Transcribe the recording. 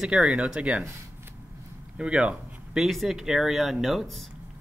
Basic area notes again. Here we go. Basic area notes.